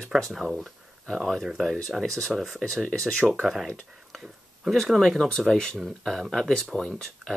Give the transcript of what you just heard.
Just press and hold either of those, and it's a sort of it's a shortcut out. I'm just going to make an observation at this point.